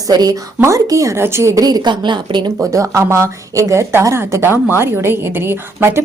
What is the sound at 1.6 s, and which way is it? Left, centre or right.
Speech, right.